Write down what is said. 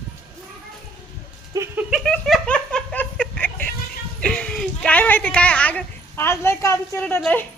काय माहिती काय आज लय काम चिरडलंय.